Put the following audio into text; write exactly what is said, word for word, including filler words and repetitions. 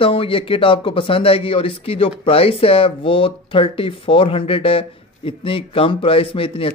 हूँ ये किट आपको पसंद आएगी और इसकी जो प्राइस है वो thirty four hundred है। इतनी कम प्राइस में इतनी।